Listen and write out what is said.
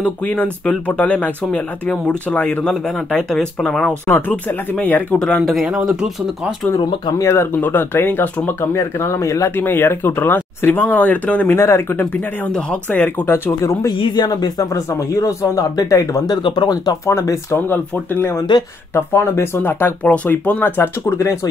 வந்து குயின் வந்து ஸ்பெல் போட்டாலே மேக்ஸிமம் எல்லாத்தையுமே முடிச்சிடலாம். இருந்தாலும் வேணாம், டயத்தை வேஸ்ட் பண்ண வேணாம். நான் ட்ரூப்ஸ் எல்லாத்தையுமே இறக்கி விட்டுலான்னு இருக்கேன். ஏன்னா வந்து ட்ரூப்ஸ் வந்து காஸ்ட் வந்து ரொம்ப கம்மியாக தான் இருக்கும். இந்த ட்ரைனிங் காஸ்ட் ரொம்ப கம்மியாக இருக்கிறனால நம்ம எல்லாத்தையுமே இறக்கி விட்டுறலாம். சரி வாங்க, நான் எடுத்துட்டு வந்து மினர் இறக்கி விட்டேன். பின்னாடியே வந்து ஹாக்ஸை இறக்கி விட்டாச்சு. ஓகே, ரொம்ப ஈஸியான பேஸ் தான் ஃப்ரெண்ட்ஸ். நம்ம ஹீரோஸ் வந்து அப்டேட் ஆகிட்டு வந்ததுக்கப்புறம் கொஞ்சம் டஃப்பான base, town hall 14 வந்து டஃப்பான பேஸ் வந்து அட்டாக் போகலாம். ஸோ இப்போ வந்து நான் சர்ச் கொடுக்குறேன். ஸோ